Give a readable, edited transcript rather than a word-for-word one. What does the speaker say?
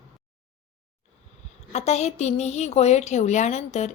आता हे तिन्ही गोळे ठेवल्यानंतर.